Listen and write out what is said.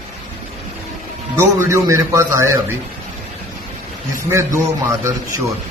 दो वीडियो मेरे पास आए अभी, जिसमें दो मादर चोद।